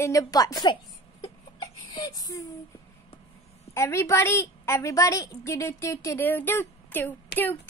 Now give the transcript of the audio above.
In the butt face. Everybody, everybody, do do do do do do do do.